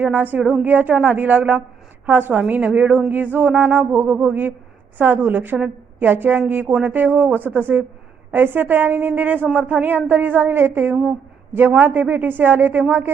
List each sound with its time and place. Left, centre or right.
0.0 s a woman's voice: right